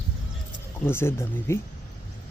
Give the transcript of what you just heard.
కోసేద్దాం ఇవి.